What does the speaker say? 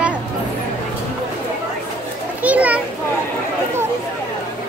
Akila.